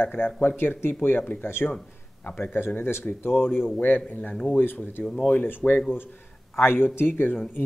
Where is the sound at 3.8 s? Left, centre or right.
Left.